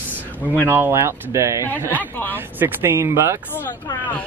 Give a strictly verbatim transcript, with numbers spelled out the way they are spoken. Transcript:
We went all out today. sixteen bucks. Oh my cow.